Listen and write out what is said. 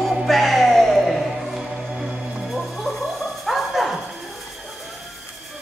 ¡Anda!